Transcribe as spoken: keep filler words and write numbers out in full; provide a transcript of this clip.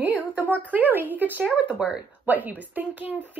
Knew, the more clearly he could share with the world what he was thinking,